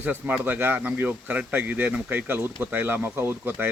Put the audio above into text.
ಮಾಡಿದಾಗ ನಮಗೆ ಇವಾಗ ಕರೆಕ್ಟಾಗಿದೆ, ನಮ್ಮ ಕೈಕಾಲು ಊದ್ಕೋತಾ ಇಲ್ಲ, ಮುಖ ಊದ್ಕೋತಾ ಇಲ್ಲ.